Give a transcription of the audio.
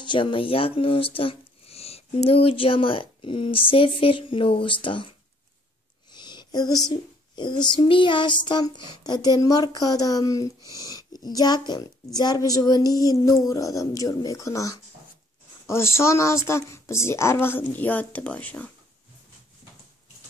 جمع 1 9 است، 9 جمع 0 9 است. قسمی است در دنمارک آدم یک ضرب زبانی 9 را آدم جور می‌کنه. آسان است، بس هر وقت یاد باشه.